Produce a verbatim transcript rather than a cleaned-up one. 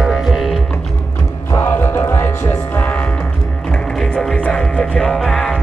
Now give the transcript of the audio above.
Call of the righteous man. He took his hand to kill man.